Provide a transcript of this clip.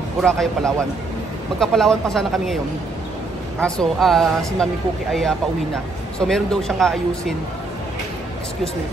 Boracay o Palawan. Magka-Palawan pa sana kami ngayon. Kaso si Mami Cookie ay pauwi na. So meron daw siyang aayusin. Excuse me.